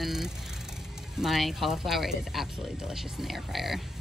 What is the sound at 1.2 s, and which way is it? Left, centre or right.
Speech, centre.